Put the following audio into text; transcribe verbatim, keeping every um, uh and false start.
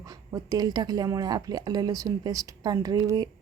व तेल टाकल्यामुळे आपली आलं लसूण पेस्ट पांढरी.